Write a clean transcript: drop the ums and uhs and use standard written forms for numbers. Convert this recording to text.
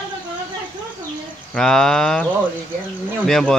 Ah, bien bonito.